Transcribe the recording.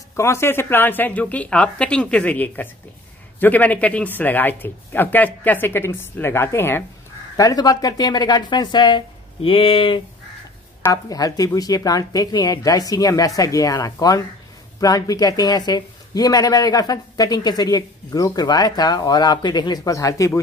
कौन से ऐसे प्लांट्स हैं जो कि आप कटिंग के जरिए कर सकते हैं, जो कि मैंने कटिंग्स लगाए थे। अब कैसे कटिंग्स लगाते हैं, पहले तो बात करते हैं। मेरे गार्डन फ्रेंड्स है ये आप हेल्थी बुश ये प्लांट देख रहे हैं, ड्राइसीनिया मैसागियाना, कॉर्न प्लांट भी कहते हैं ऐसे। ये मैंने मेरे garden friend cutting के जरिए ग्रो करवाया था और आपके देखने से पास हेल्थी बुश।